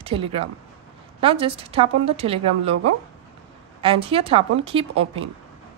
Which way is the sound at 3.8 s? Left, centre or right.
Centre.